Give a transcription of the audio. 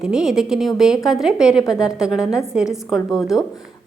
ಇದಕ್ಕೆ ನೀವು ಬೇಕಾದರೆ ಬೇರೆ ಪದಾರ್ಥಗಳನ್ನು ಸೇರಿಸ್ಕೊಳ್ಬೋದು.